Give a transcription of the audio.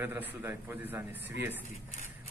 Predrasuda i podizanje svijesti.